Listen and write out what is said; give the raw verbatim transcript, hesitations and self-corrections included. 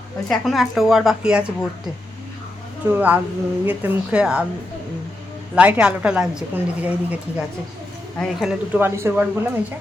বলছে এখনও একটা ওয়ার বাকি আছে ভরতে। তো ইয়েতে মুখে লাইটে আলোটা লাগছে কোন দিকে যায়, এইদিকে ঠিক আছে। আর এখানে দুটো বালিশের ওয়ার ভরলাম, এই যে।